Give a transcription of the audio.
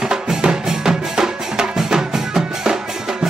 (no speech)